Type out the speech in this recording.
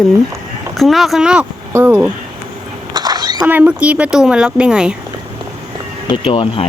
ข้างนอกข้างนอก เออ ทำไมเมื่อกี้ประตูมันล็อกได้ไง แล้วจอนหาย